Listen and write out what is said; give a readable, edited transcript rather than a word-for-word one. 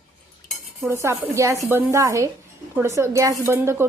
थोडंसं आपण गॅस बंद आहे, थोडंसं गॅस बंद करून.